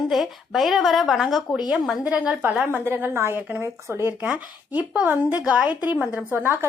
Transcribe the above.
பைரவரை வணங்கக்கூடிய மந்திரங்கள் பல மந்திரங்கள் நான் ஏற்கனவே சொல்லியிருக்கேன். இப்போ வந்து காயத்ரி மந்திரம் சொன்னா.